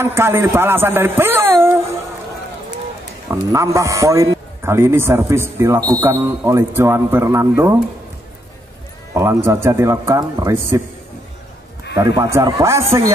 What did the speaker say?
Kali ini balasan dari Piu menambah poin. Kali ini servis dilakukan oleh Joan Fernando. Pelan saja dilakukan, receive dari Fajar, flashing.